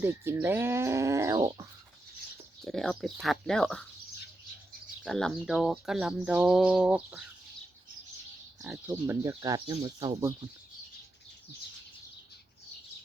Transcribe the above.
ได้กินแล้ว จะได้เอาไปผัดแล้ว กะหล่ำดอก กะหล่ำดอก พาชมบรรยากาศยามมื้อเช้าเบิ่ง